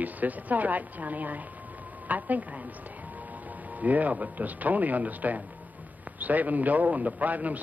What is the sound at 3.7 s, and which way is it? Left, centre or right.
Speech, right.